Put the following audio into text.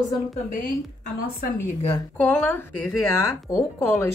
Usando também a nossa amiga cola PVA ou cola